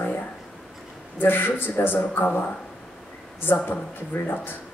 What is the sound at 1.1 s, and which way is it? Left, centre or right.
Speech, left.